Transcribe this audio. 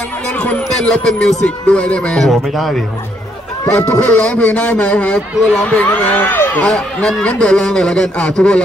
งั้นคุณเต้นแล้วเป็น music ด้วยได้ไหม โอ้โหไม่ได้ดิ ทุกคนร้องเพลงได้ไหมครับ ทุกคนร้องเพลงได้ไหม อ่ะงั้นเดี๋ยวลองก่อนแล้วกันทุกคน